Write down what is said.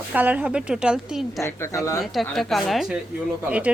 Colour হবে total তিনটা। একটা কালার, এটা একটা colour, yellow colour. এটা।